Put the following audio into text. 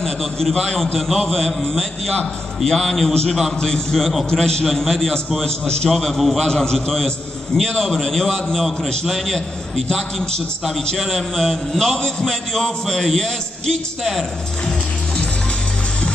Odgrywają te nowe media. Ja nie używam tych określeń media społecznościowe, bo uważam, że to jest niedobre, nieładne określenie i takim przedstawicielem nowych mediów jest Geekster.